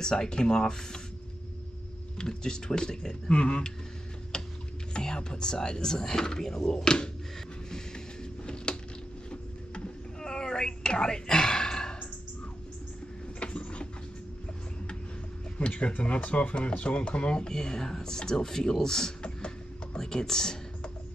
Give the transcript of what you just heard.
Side came off with just twisting it. Mm-hmm. The output side is being a little... All right, got it. But you got the nuts off and it still won't come out? Yeah, it still feels like it's...